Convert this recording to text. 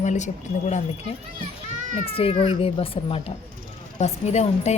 మళ్ళీ చెప్తుంది కూడా అందుకే. నెక్స్ట్ ఇగో ఇదే బస్ అనమాట. బస్ మీద ఉంటాయి.